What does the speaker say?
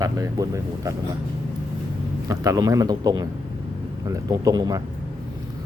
ตัดเลยบนใบหูตัดลงมา ตัดลงมาให้มันตรงๆอ่ะ นั่นแหละตรงๆลงมา